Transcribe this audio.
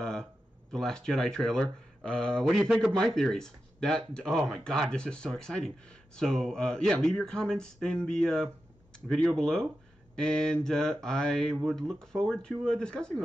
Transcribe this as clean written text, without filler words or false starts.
The Last Jedi trailer. What do you think of my theories? That, oh my God, this is so exciting. So yeah, leave your comments in the video below, and I would look forward to discussing them.